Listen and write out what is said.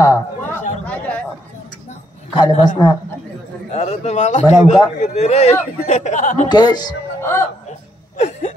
खाली बस ना. बरं का मुकेश?